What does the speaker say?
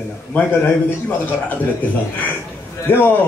毎回ライブで今だからとか言ってさ。でも。